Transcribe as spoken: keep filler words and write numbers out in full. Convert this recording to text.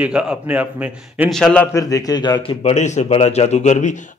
अपने आप में, इंशाल्लाह फिर देखेगा कि बड़े से बड़ा जादूगर भी।